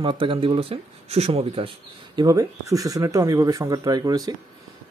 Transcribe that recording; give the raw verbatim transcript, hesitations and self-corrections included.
মহাত্মা গান্ধী বলেছেন সুষম বিকাশ। এভাবে সুশাসনেরটাও আমি এভাবে সংজ্ঞা ট্রাই করেছি।